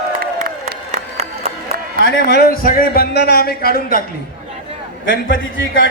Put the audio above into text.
आणि म्हणून सगळी बंधनं आम्ही काढून टाकली. गणपतीची.